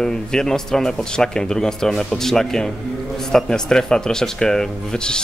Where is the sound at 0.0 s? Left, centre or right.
Centre.